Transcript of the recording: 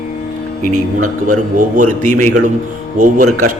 இனி உனக்கு வரும் ஒவ்வொரு தீமைகளும் ஒவ்வொரு கஷ்ட.